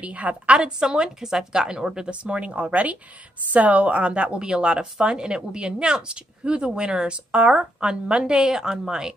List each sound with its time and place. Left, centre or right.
0.0 s a woman's voice: right; by 9.1 s centre